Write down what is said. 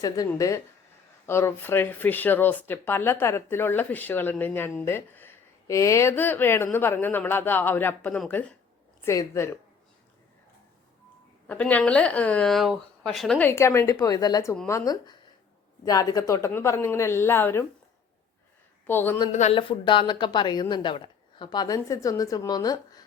ുണ്ട്, fish roast, പല തരത്തിലുള്ള ഫിഷുകളുണ്ട്, ഞണ്ട്, ഏത് വേണമെന്ന് പറഞ്ഞാൽ നമ്മളത് അവരപ്പം നമുക്ക് ചെയ്തു തരും. അപ്പം ഞങ്ങൾ ഭക്ഷണം കഴിക്കാൻ വേണ്ടി പോയതല്ല, ചുമ്മാ ഒന്ന് ജാതിക്കത്തോട്ടം എന്ന് പറഞ്ഞിങ്ങനെ എല്ലാവരും പോകുന്നുണ്ട്, നല്ല ഫുഡാന്നൊക്കെ പറയുന്നുണ്ട് അവിടെ. അപ്പോൾ അതനുസരിച്ചൊന്ന് ചുമ്മാ ഒന്ന്.